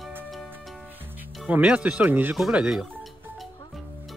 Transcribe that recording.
まあ、目安1人20個ぐらいでいいよ。